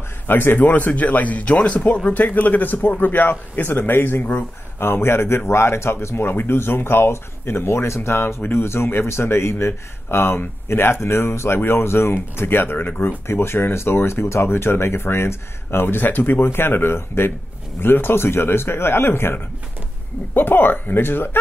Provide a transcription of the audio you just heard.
Like I said, if you want to suggest, like, join the support group, take a good look at the support group, y'all. It's an amazing group. We had a good ride and talk this morning. We do Zoom calls in the morning sometimes. We do Zoom every Sunday evening. In the afternoons, like, we on Zoom together in a group. People sharing their stories, people talking to each other, making friends. We just had two people in Canada that live close to each other. It's like, I live in Canada. What part? And they just like,